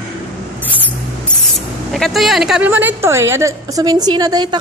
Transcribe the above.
Teka to yan, ikabil mo na ito eh. Ada, suminsina dayta.